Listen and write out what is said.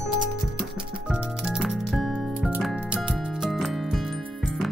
(no speech)